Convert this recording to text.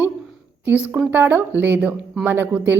తీసుకుంటాడో లేదో మనకు.